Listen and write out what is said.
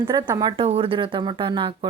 ನಂತರ ಟೊಮಟೊ, ಹುರಿದಿರೋ ಟೊಮೊಟೊನ ಹಾಕ್ಕೊಂಡು.